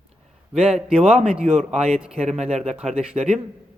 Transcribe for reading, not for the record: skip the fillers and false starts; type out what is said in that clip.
Ve devam ediyor ayet-i kerimelerde kardeşlerim.